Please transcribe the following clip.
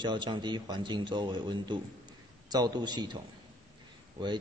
效降低环境周围温度。照度系统为。